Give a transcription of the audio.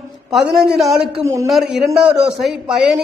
15 நாளுக்கு முன்னர் இரண்டாவது டோஸை பயணி.